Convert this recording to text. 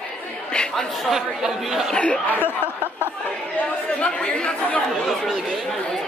I'm sorry. It's not weird. Not really good.